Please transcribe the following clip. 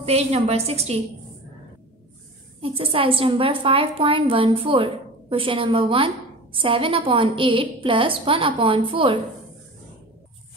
Page number 60. Exercise number 5.14. Question number 1, 7 upon 8 plus 1 upon 4.